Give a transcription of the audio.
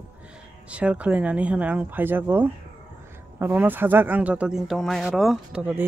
Share khlainani hwnwi ang phaijago. Norokno sajak ang joto din tongnai oro, toto din.